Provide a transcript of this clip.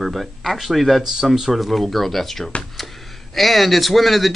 But actually that's some sort of little girl Deathstroke. And it's Women of the